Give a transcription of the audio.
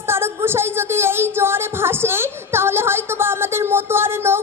তারক গোসাই যদি এই জোয়ারে ভাসে তাহলে হয়তো বা আমাদের মতো আর।